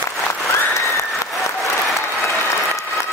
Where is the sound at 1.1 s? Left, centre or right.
Centre.